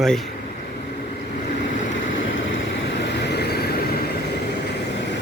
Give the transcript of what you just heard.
ভাই।